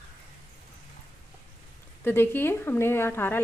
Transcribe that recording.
तो देखिए हमने 18